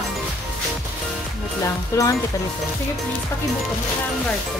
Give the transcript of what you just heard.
Wait lang. Tulungan kita dito. Sige, please. Pakibuko mo siya ang garter.